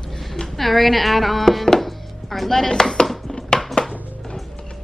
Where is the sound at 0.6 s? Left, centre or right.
Centre.